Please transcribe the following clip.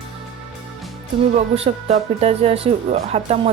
तुम्ही बघू शकता पिठाची अशी हातामध्ये.